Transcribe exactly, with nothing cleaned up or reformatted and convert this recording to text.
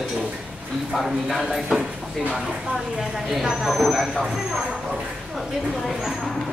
ဒီပါရမီလမ်းလိုက်ဖို့စေမနော် ပါရမီလမ်း အေးဘကိုလမ်းတော့ ကျေးဇူးတင်ပါတယ်။